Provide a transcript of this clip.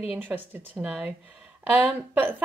Interested to know. But